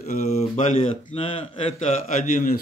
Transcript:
Балетная. Это один из